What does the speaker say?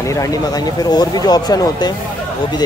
पनीर हांडी मंगाएंगे, फिर और भी जो ऑप्शन होते हैं वो भी।